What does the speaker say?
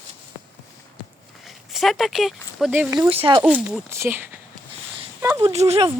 Все-таки подивлюся у будці. Мабуть, вже в